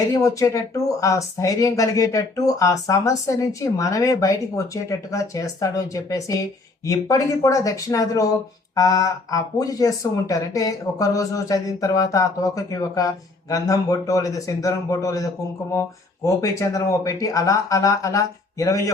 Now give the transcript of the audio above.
ధైర్యం వచ్చేటట్టు, ఆ స్థైర్యం కలిగేటట్టు, ఆ సమస్య నుంచి మనమే బయటికి వచ్చేటట్టుగా చేస్తాడు అని చెప్పేసి ఇప్పటికీ కూడా దక్షిణాదిలో ఆ పూజ చేస్తూ ఉంటారు. అంటే ఒకరోజు చదివిన తర్వాత ఆ తోకకి ఒక గంధం బొట్టో లేదా సింధూరం బొట్టో లేదా కుంకుమో గోపీచందనమో పెట్టి అలా అలా అలా 21